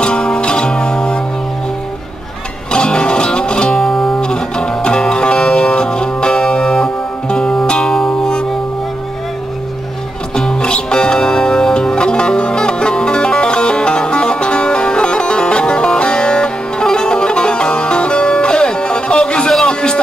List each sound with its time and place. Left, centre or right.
0.0 s music: left
2.7 s music: left
3.8 s music: centre
10.3 s music: centre
19.6 s a sound: centre